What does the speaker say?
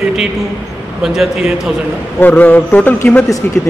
82 बन जाती है 1000 ना। और टोटल कीमत इसकी कितनी?